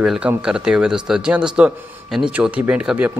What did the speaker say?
Welcome करते हुए दोस्तों। जी हाँ दोस्तों, यानी चौथी बैंड का भी।